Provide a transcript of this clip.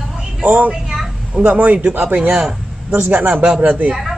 Oh, nggak mau hidup HP-nya. Terus nggak nambah berarti?